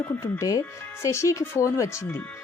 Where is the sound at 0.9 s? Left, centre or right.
Left.